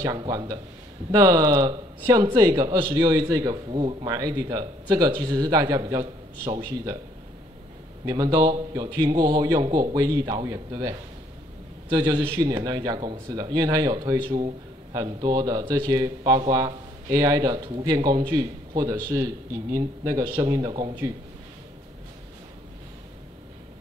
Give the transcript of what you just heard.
相关的。那像这个26页这个服务 MyEdit，这个其实是大家比较熟悉的，你们都有听过或用过威力导演，对不对？这就是讯连那一家公司的，因为它有推出很多的这些，包括 AI 的图片工具，或者是影音那个声音的工具。